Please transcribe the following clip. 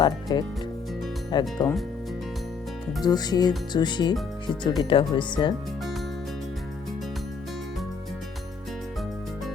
Perfect, একদম juicy juicy খিচুড়িটা হয়েছে।